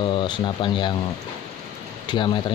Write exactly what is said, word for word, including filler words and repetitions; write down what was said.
Senapan yang diameternya.